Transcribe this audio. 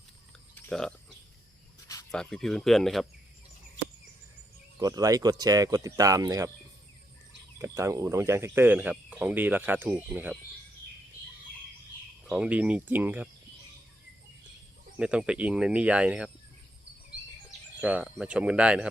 ก็ ฝากพี่ๆเพื่อนๆนะครับ กดไลค์กดแชร์กดติดตามนะครับ กับทางอู่หนองยางแทรกเตอร์นะครับ ของดีราคาถูกนะครับ ของดีมีจริงครับ ไม่ต้องไปอิงในนิยายนะครับ ก็มาชมกันได้นะครับ